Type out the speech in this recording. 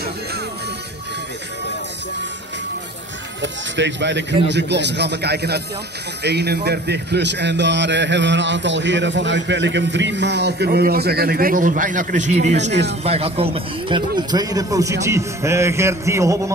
Steeds bij de cruiserklasse gaan we kijken naar 31 plus. En daar hebben we een aantal heren vanuit Berlicum. Drie maal kunnen we wel zeggen. En ik denk dat het Wijnakker is hier die als eerste voorbij gaat komen. Met op de tweede positie Gert Hobbema.